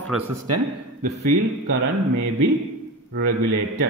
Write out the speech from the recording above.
Resistance, the field current may be regulated.